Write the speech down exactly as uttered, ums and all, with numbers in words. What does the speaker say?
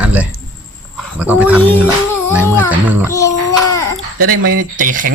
นั้นเลย ไม่ต้องไปทำอย่างอื่นละในเมื่อจะนึ่งละ จะได้ไม่ใจแข็ง